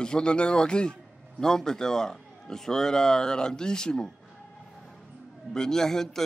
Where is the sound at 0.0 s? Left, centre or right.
Centre.